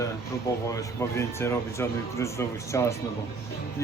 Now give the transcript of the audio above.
Próbował już chyba więcej robić żadnych drożdżowych ciast, no bo